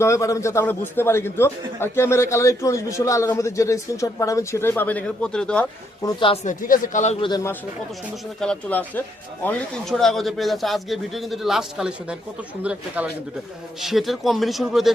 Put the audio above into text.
পাঠাবেন যাতে আমরা বুঝতে পারি কিন্তু। আর ক্যামেরা কালার একটু 19-20 হলে আল্লাহর মধ্যে যেটা স্ক্রিনশট পাঠাবেন সেটাই পাবেন, এখানে প্রতারিত হওয়ার কোনো চান্স নেই, ঠিক আছে? কালারগুলো দেন, মাশাআল্লাহ কত সুন্দর সুন্দর কালার চলে আসছে। অনলি 300 টাকা করে পেয়ে যাচ্ছে। আজকে ভিডিও কিন্তু এটা লাস্ট কালেকশন, দেন কত সুন্দর একটা কালার কিন্তু এটা, সেটার কম্বিনেশন করে।